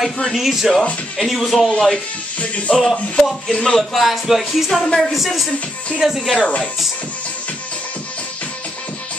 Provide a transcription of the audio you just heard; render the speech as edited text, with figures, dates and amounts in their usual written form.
Micronesia, and he was all like, fuck, in the middle of class, be like, he's not an American citizen, he doesn't get our rights.